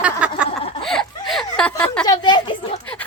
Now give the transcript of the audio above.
Pang diabetes niyo.